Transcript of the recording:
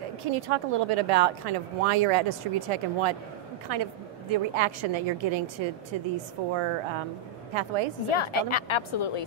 Can you talk a little bit about kind of why you're at DistribuTECH and what kind of the reaction that you're getting to these four pathways? Yeah, absolutely.